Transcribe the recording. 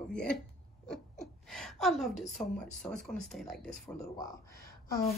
Yet. I loved it so much, so it's going to stay like this for a little while.